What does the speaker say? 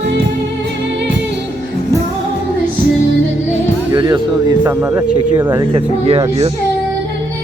Görüyorsunuz insanları çekiyorlar. Herkes video alıyor.